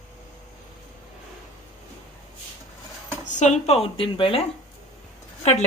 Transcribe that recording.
ಸ್ವಲ್ಪ ಉದ್ದಿನಬೇಳೆ, ಕಡಲೆ.